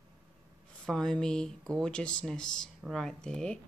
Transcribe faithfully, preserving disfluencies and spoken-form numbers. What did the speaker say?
Foamy gorgeousness right there.